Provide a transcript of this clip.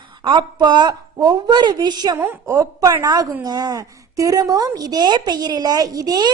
அப்போ ஒவ்வொரு விஷயமும் ஒப்பனாகுங்க. திரும்பவும் இதே பெயரில இதே